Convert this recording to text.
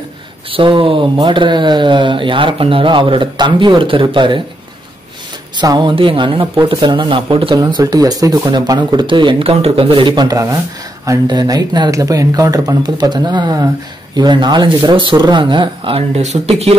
So மர்டரை யாரை பண்ணாரோ அவரோட தம்பி ஒருத்தர் இருப்பார். ஸோ அவன் வந்து எங்கள் அண்ணனை போட்டு தள்ளணும், நான் போட்டு தள்ளணும்னு சொல்லிட்டு எஸ்ஐக்கு கொஞ்சம் பணம் கொடுத்து என்கவுண்டருக்கு வந்து ரெடி பண்ணுறாங்க. அண்டு நைட் நேரத்தில் போய் என்கவுண்டர் பண்ணும்போது பார்த்தோன்னா இவரை 4-5 தடவை சுடுறாங்க. அண்டு சுட்டு கீழே